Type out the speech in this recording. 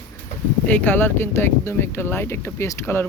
এই কালার কিন্তু একদম একটা লাইট একটা পেস্ট কালার।